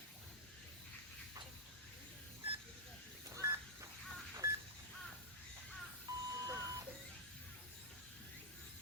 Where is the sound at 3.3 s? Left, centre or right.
Right.